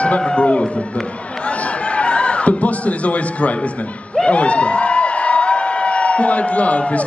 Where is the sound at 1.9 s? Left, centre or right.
Left.